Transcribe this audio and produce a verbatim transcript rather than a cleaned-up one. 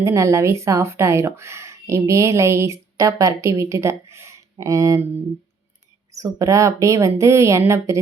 வந்து நல்லாவே சாஃப்டாயிரும். இப்படியே லைட்டாக பரட்டி விட்டுட்டேன். சூப்பராக அப்படியே வந்து எண்ணெய் பிரிஞ்சு.